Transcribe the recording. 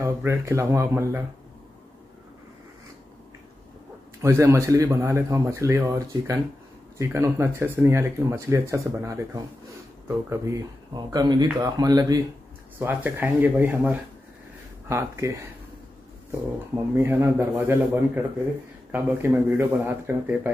और ब्रेड खिलाहूँ आप मन ला। वैसे मछली भी बना लेता हूँ, मछली और चिकन। चिकन उतना अच्छे से नहीं है, लेकिन मछली अच्छा से बना लेता हूँ। तो कभी मौका मिली तो आप मन ला भी स्वाद चखाएंगे भाई हमर हाथ के। तो मम्मी है ना दरवाजा ला बंद कर दे, काबर कि मैं वीडियो बनात रहे हूँ ते पाय।